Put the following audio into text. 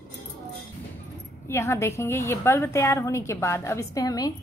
यहाँ देखेंगे ये बल्ब तैयार होने के बाद अब इस पे हमें